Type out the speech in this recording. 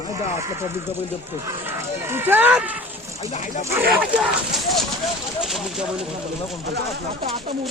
आपला पब्लिकचा बैल जपतो. पब्लिकचा बैल. आता.